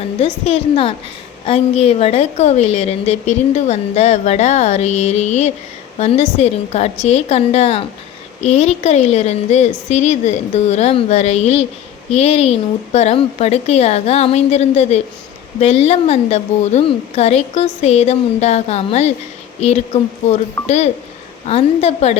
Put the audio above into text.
வந்து சேர்ந்தான். அங்கே வடகோவையிலிருந்து பிரிந்து வந்த வட ஆறு ஏரியில் வந்து சேரும் காட்சியைக் கண்டான். ஏரிக்கரையிலிருந்து சிறிது தூரம் வரையில் ஏரியின் உட்புறம் படுகையாக அமைந்திருந்தது. வெள்ளம் வந்த போதும் கரைக்குச் சேதம் உண்டாகாமல் இருக்கும் பொருட்டு அந்த.